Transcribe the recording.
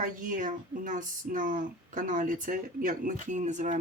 Є у нас на каналі, це як ми її називаємо.